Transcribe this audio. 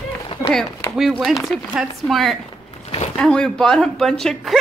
Okay, we went to PetSmart and we bought a bunch of